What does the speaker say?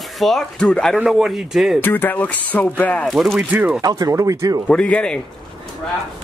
Fuck? Dude, I don't know what he did. Dude, that looks so bad. What do we do? Elton, what do we do? What are you getting? Wrap.